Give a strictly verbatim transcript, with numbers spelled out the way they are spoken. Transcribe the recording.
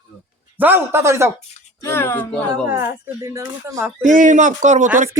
যাও তাড়াতাড়ি যাও। আজকের দিনটার মতো মাফ করে কি মাফ করবো তোর?